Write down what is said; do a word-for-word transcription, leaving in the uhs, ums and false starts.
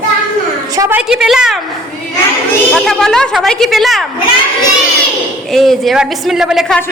সবাই কি পেলাম? কথা বলো, সবাই কি পেলাম? এই যে এবার বিসমিল্লাহ বলে খাওয়া।